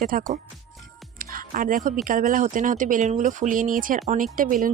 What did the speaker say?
থাকো। আর দেখো বিকালবেলা হতে না হতে বেলুনগুলো ফুলিয়ে নিয়েছে, আর অনেকটা বেলুন।